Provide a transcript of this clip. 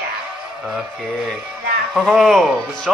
โอเค โอ้โห good.